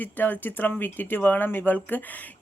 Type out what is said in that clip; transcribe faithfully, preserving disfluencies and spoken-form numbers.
ചിത്രം വിറ്റിട്ട് വേണം ഇവൾക്ക്.